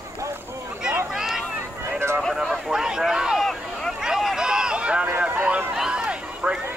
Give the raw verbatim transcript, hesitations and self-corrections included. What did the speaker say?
Hand it off to number forty-seven. Down the corner. Breaks.